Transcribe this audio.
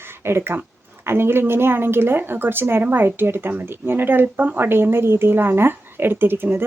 എടുക്കാം. അല്ലെങ്കിൽ ഇങ്ങനെയാണെങ്കിൽ കുറച്ച് നേരം വഴറ്റിയെടുത്താൽ മതി. ഞാനൊരല്പം ഉടയുന്ന രീതിയിലാണ് എടുത്തിരിക്കുന്നത്.